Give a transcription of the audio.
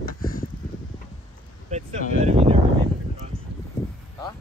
But it's still good. I mean, they're really across. Huh?